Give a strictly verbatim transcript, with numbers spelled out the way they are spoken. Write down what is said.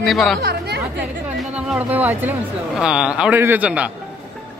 നീ പറ. ആ, അവിടെ എഴുതി വെച്ചിട്ടുണ്ടാ?